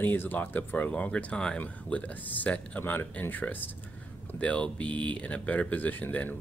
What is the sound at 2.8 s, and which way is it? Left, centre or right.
Speech, left.